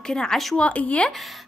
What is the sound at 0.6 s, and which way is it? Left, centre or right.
Speech, left.